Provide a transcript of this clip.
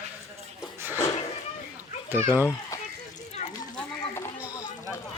দেখো।